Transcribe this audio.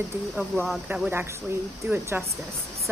Do a vlog that would actually do it justice.